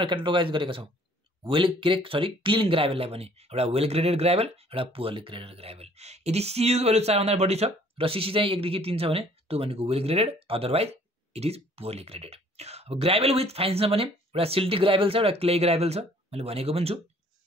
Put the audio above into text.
Categorise गरेका छौँ? Well के अरे, सरी, क्लिन ग्राभेललाई पनि एउटा well graded gravel, एउटा पुवरली ग्रेडेड ग्राभेल। यदि सियुको भ्यालु 4भन्दा बढी छ र सिसी चाहिँ 1देखि 3 छ भने त्यो भनेको well graded, otherwise it is poorly graded। अब ग्राभेल विथ फाइन्समा पनि एउटा सिल्टी ग्राभेल छ, एउटा क्ले ग्राभेल छ, मैले भनेको पनि छु।